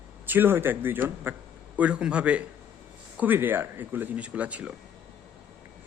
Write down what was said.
ছিল হয়তো এক দুইজন, বাট ওইরকমভাবে খুবই রেয়ার এগুলো জিনিসগুলো ছিল।